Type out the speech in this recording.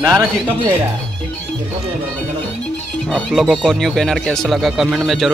आप लोगों को न्यू बैनर कैसा लगा कमेंट में जरूर।